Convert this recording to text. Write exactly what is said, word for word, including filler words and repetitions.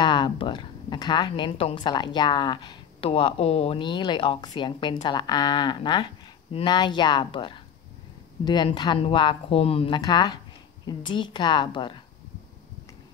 บรนะคะ เน้นตรงสระยา ตัว O นี้เลยออกเสียงเป็นสระอานะ Ноябрь เดือนธันวาคมนะคะ Декабрь.